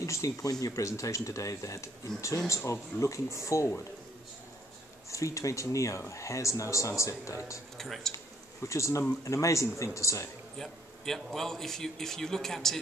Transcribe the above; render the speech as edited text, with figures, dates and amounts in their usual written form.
Interesting point in your presentation today that in terms of looking forward, 320neo has no sunset date. Correct. Which is an amazing thing to say. Yep. Yep. Well, if you look at it.